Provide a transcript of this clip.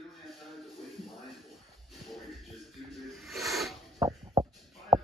Don't have time to wait in line for, or you're just too busy.